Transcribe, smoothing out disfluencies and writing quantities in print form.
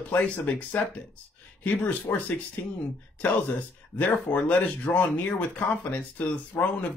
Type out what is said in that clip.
Place of acceptance. Hebrews 4:16 tells us, therefore, let us draw near with confidence to the throne of